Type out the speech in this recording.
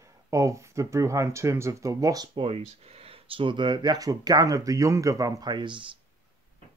of the Brujah in terms of the Lost Boys. So the actual gang of the younger vampires.